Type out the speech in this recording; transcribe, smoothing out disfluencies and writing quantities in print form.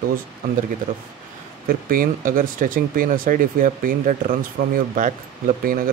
Toes अंदर की तरफ। फिर पेन, अगर stretching pain aside, if you have pain that runs from your back, मतलब पेन अगर।